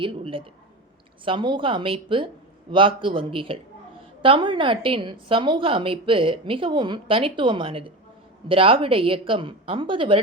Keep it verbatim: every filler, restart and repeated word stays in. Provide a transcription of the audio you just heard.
உள்ளது. சமூக அமைப்பு, வாக்கு வங்கிகள். தமிழ்நாட்டின் சமூக அமைப்பு மிகவும் தனித்துவமானது. திராவிட இயக்கம் ஐம்பது வருட.